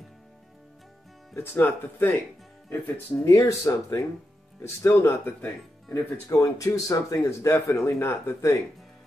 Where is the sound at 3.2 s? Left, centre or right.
Left.